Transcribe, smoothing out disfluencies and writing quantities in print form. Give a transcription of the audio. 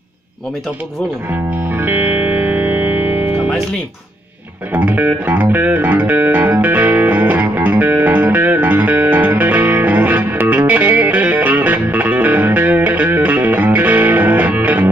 Vou aumentar um pouco o volume. Ficar mais limpo.